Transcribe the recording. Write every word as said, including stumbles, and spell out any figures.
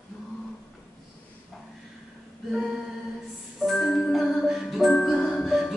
Noc bezsenna, długa.